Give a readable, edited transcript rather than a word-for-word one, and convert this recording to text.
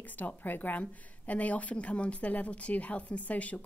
Kickstart programme, then they often come onto the Level 2 Health and Social.